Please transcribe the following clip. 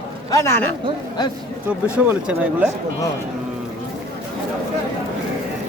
না না, 2400 বলেছে না এগুলা?